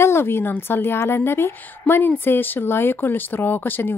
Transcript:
يلا بينا نصلي على النبي، ما ننساش اللايك والاشتراك عشان.